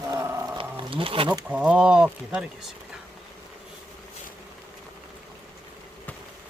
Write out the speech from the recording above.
묶어 놓고 기다리겠습니다.